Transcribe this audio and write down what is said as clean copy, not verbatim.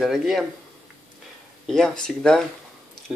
Дорогие, я всегда.